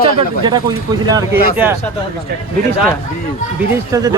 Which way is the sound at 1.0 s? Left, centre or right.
Centre.